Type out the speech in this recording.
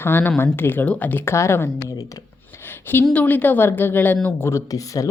ಮಂತ್ರಿಗಳು ಅಧಿಕಾರವನ್ನೇರಿದರು. ಹಿಂದುಳಿದ ವರ್ಗಗಳನ್ನು ಗುರುತಿಸಲು.